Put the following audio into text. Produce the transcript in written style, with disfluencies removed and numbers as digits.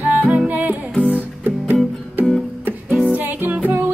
Kindness is taken for.